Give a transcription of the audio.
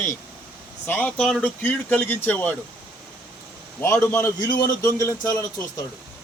సాతానుడు కీడు కలిగించేవాడు. వాడు మన విలువను దొంగిలించాలని చూస్తాడు.